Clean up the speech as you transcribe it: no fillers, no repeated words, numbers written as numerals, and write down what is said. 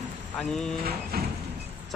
आणि.